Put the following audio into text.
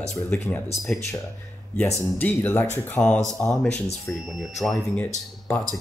As we're looking at this picture, yes, indeed, electric cars are emissions-free when you're driving it, but